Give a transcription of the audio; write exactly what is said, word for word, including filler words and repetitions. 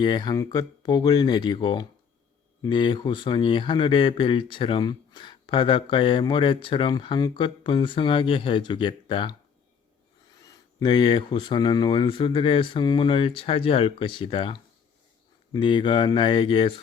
한껏 복을 내리고 네 후손이 하늘의 별처럼 바닷가의 모래처럼 한껏 번성하게 해주겠다. 너의 후손은 원수들의 성문을 차지할 것이다. 네가 나에게.